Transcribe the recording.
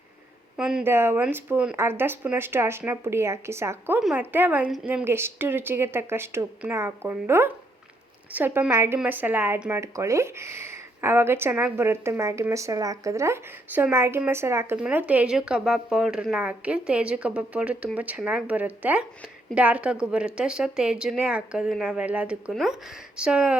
ಒಂದು ಒಂದು ಸ್ಪೂನ್, ಅರ್ಧ ಸ್ಪೂನಷ್ಟು ಅರಿಶಿನ ಪುಡಿ ಹಾಕಿ ಸಾಕು. ಮತ್ತು ನಿಮ್ಗೆ ಎಷ್ಟು ರುಚಿಗೆ ತಕ್ಕಷ್ಟು ಉಪ್ಪನ್ನ ಹಾಕ್ಕೊಂಡು ಸ್ವಲ್ಪ ಮ್ಯಾಗಿ ಮಸಾಲ ಆ್ಯಡ್ ಮಾಡ್ಕೊಳ್ಳಿ. ಆವಾಗ ಚೆನ್ನಾಗಿ ಬರುತ್ತೆ ಮ್ಯಾಗಿ ಮಸಾಲ ಹಾಕಿದ್ರೆ. ಸೊ ಮ್ಯಾಗಿ ಮಸಾಲ ಹಾಕಿದ್ಮೇಲೆ ತೇಜು ಕಬಾಬ್ ಪೌಡ್ರನ್ನ ಹಾಕಿ. ತೇಜು ಕಬಾಬ್ ಪೌಡ್ರ್ ತುಂಬ ಚೆನ್ನಾಗಿ ಬರುತ್ತೆ, ಡಾರ್ಕಾಗೂ ಬರುತ್ತೆ. ಸೊ ತೇಜುನೇ ಹಾಕೋದು ನಾವೆಲ್ಲದಕ್ಕೂ. ಸೊ.